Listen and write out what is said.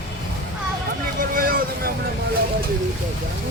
આમની કરવા જાઓ તમે, હમણાં માલ.